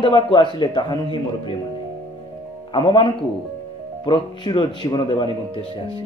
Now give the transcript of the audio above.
ଦେବାକୁ ଆସିଲେ ତାହା ନୁହେଁ ମୋର ପ୍ରିୟମାନେ, ଆମମାନଙ୍କୁ ପ୍ରଚୁର ଜୀବନ ଦେବା ନିମନ୍ତେ ସେ ଆସିଲେ।